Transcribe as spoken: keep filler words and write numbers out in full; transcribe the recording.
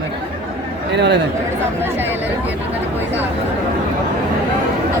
എങ്ങനെ പറയുന്നത്? സന്തോഷമായി. എല്ലാവരും തിയേറ്ററിൽ തന്നെ പോയി കാണും.